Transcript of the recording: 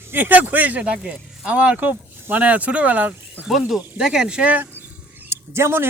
এটা কয়ে সে ডাকে। আমার খুব মানে ছোটবেলার বন্ধু। দেখেন সে যেমন।